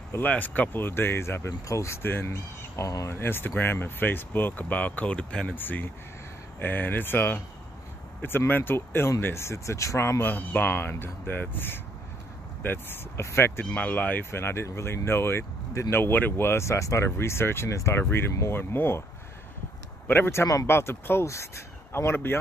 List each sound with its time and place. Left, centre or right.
0.2 s speech: left
2.3 s speech: left
3.1 s speech: left; by 5.5 s centre
5.5 s speech: left
13.7 s speech: left
14.3 s speech: left
20.1 s speech: left